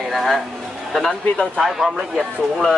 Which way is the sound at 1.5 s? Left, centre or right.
Centre.